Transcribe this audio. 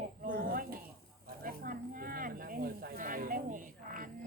600นี่ได้1,500นี่ได้1,000ได้6,000